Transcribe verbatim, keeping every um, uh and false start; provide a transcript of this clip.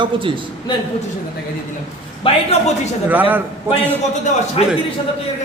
পঁচিশ। নেন, পঁচিশ হাজার টাকা দিয়ে দিলাম ভাই, এটাও পঁচিশ হাজার টাকা। ভাই, Runner পঁচিশ। এনে কত দেওয়া? সাঁত্রিশ হাজার টাকা।